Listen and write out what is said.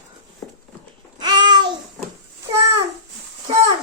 Ay. Son. Son.